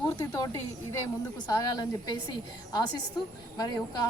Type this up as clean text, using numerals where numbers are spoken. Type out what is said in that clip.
స్ఫూర్తితోటి ఇదే ముందుకు సాగాలని చెప్పేసి ఆశిస్తూ మరి ఒక.